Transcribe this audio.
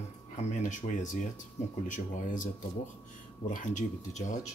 حمينا شوية زيت، مو كلش هواية، زيت طبخ، وراح نجيب الدجاج.